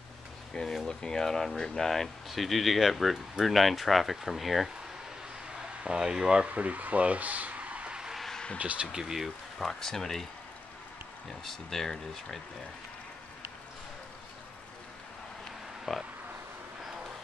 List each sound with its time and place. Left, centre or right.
0.8 s speech: centre
5.9 s speech: centre
6.5 s speech: right
8.9 s speech: centre
9.6 s speech: centre
11.4 s speech: centre
15.9 s speech: centre